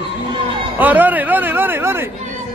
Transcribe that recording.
Oh, Ronnie, Ronnie, Ronnie, Ronnie.